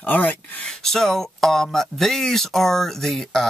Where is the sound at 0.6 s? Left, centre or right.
Centre.